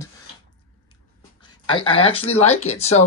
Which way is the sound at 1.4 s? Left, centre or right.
Centre.